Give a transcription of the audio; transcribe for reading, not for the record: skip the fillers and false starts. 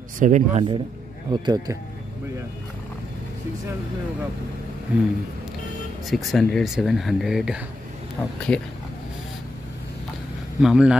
700. Okay okay. बढ़िया। 600 में होगा आपको। 600, 700. Okay. మామూలు.